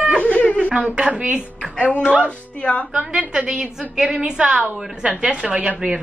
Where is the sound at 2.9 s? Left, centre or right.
Right.